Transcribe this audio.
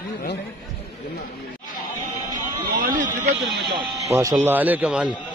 المواليد لقدر المجال. ما شاء الله عليك يا معلم.